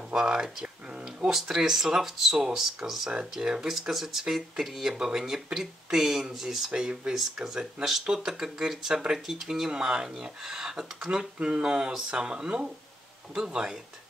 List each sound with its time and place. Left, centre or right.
0.1 s a sound: centre
1.0 s speech: centre
6.7 s speech: centre